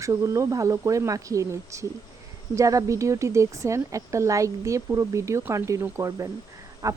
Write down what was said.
অংশগুলো ভালো করে মাখিয়ে নিচ্ছি। যারা ভিডিওটি দেখছেন একটা লাইক দিয়ে পুরো ভিডিও কন্টিনিউ করবেন।